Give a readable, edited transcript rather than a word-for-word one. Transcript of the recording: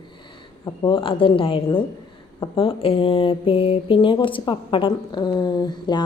അപ്പോൾ അതുണ്ടായിരുന്നു. അപ്പോൾ പിന്നെ കുറച്ച് പപ്പടം.